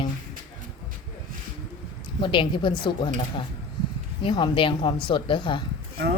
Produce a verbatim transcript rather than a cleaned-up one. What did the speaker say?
มดแดงที่เพิ่นสุหั่นล่ะค่ะ นี่หอมแดงหอมสดเด้อค่ะ อ๋อ